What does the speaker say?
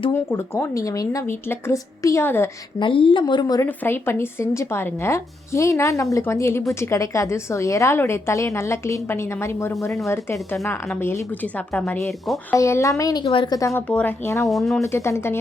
இதுவும் கொடுக்கும். நீங்கள் வேணால் வீட்டில் கிறிஸ்பியாக அதை நல்ல மொறு மொறுன்னு ஃப்ரை பண்ணி செஞ்சு பாருங்கள். ஏன்னா நம்மளுக்கு வந்து எலிப்பூச்சி கிடைக்காது. ஸோ இறாலுடைய தலையை நல்லா க்ளீன் பண்ணி இந்த மாதிரி மொறு மொறுன்னு வறுத்து எடுத்தோன்னா நம்ம எலிப்பூச்சி சாப்பிட்டா மாதிரியே இருக்கும். அது எல்லாமே இன்றைக்கி வறுக்க தாங்க போகிறேன். ஏன்னா ஒன்று ஒன்றுத்தையும் தனித்தனியாக.